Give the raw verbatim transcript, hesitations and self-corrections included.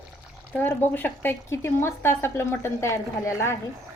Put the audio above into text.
तर बघू शकताय किती मस्त असं आपलं मटण तयार झालेलं आहे.